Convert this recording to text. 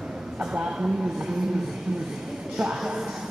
About music, music, music. Trust.